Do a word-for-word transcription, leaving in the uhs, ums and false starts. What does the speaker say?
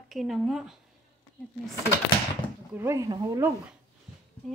Laki na nga. Let me see. Aguroy, nahulog.